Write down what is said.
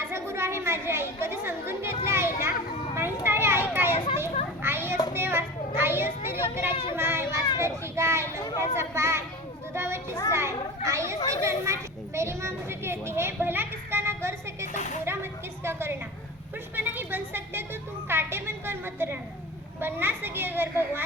माझा गुरु आहे माझी आई. कधी समजून घेतलं आईला? माहीत आहे आई काय असते? आई असते लेकराची माय, वासराची गाय, लंगड्याचा पाय, दुधावरची साय. आई असते जन्माची. मेरी माँ मुझे कहती है, भला किसका ना कर सके तो बुरा मत किसका करना. पुष्प नहीं बन सकते तो तुम कांटे बनकर मत रहना. बन ना सके अगर भगवान.